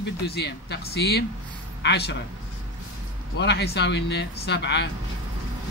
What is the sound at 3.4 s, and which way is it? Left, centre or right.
Speech, left.